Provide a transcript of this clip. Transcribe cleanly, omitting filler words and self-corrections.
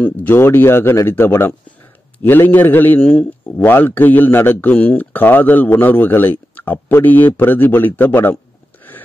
ஜோடியாக நடித்த படம். இளைஞர்களின் வாழ்க்கையில் நடக்கும் காதல் உணர்வுகளை அப்படியே பிரதிபலித்த படம்.